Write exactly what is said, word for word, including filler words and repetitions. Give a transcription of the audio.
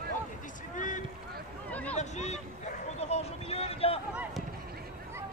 Ok, distribue. On élargit. Il y a trop d'orange au milieu, les gars.